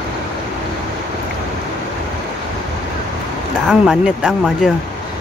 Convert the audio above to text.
딱 맞네, 딱 맞아.